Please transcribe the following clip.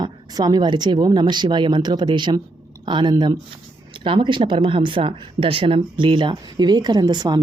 స్వామివారిచే ఓం నమః శివాయ మంత్రోపదేశం ఆనందం. రామకృష్ణ పరమహంస దర్శనం లీల. వివేకానంద స్వామి.